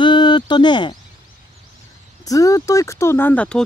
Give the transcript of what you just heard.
ずーっとね、ずーっと行くとなんだ、東